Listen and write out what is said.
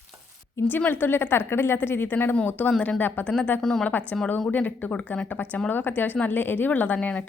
ഇഞ്ചി വെളുത്തുള്ളിയൊക്കെ തരക്കേടില്ലാത്ത രീതിയിൽ തന്നെ മൂത്ത് വന്നിട്ടുണ്ട്. അപ്പം തന്നെ ഇതാക്കണം നമ്മളെ പച്ചമുളകും കൂടി ഇട്ട് കൊടുക്കണം കേട്ടോ. പച്ചമുളകൊക്കെ അത്യാവശ്യം നല്ല എരിവുള്ളത് തന്നെയാണ് കേട്ടോ.